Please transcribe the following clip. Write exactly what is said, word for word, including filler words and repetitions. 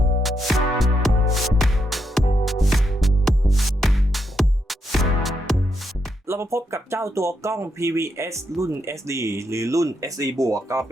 เรามาพบกับเจ้าตัวกล้อง พี วี เอส รุ่น เอส ดี หรือรุ่น เอส ดี บวกก็